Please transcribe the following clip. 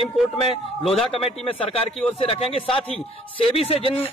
Court में, Lodha committee में सरकार की ओर से रखेंगे। साथ ही सेबी से जिन